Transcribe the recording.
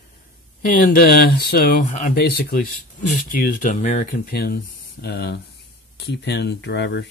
And so I basically just used American pin, key pin driver.